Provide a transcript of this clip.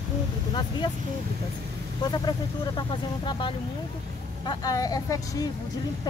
Público, nas vias públicas, pois a prefeitura está fazendo um trabalho muito efetivo de limpeza.